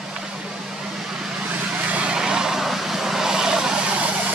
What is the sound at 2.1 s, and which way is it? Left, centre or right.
Vehicle, centre.